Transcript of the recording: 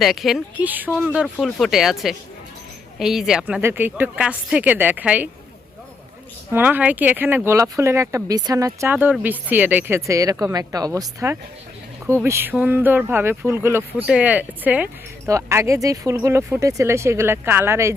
দেখেন কি সুন্দর ফুল ফুটে আছে। এই যে আপনাদেরকে একটু কাছ থেকে দেখাই, মনে হয় কি এখানে গোলাপ ফুলের একটা বিছানার চাদর বিছিয়ে রেখেছে, এরকম একটা অবস্থা। খুবই সুন্দরভাবে ফুলগুলো ফুটেছে। তো আগে যেই ফুলগুলো ফুটেছিল সেগুলো কালার এই।